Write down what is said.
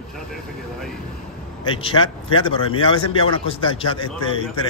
El chat ese que da ahí. El chat, fíjate, pero a mí a veces envía unas cositas al chat. No,